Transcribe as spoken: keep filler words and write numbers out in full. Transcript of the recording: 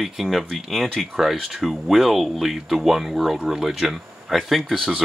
Speaking of the Antichrist who will lead the one world religion, I think this is